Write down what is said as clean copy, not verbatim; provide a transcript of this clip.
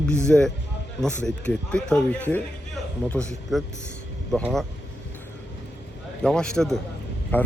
Bize nasıl etki etti? Tabii ki motosiklet daha yavaşladı.